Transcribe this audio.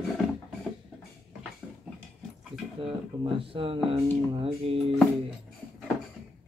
Kita pemasangan lagi.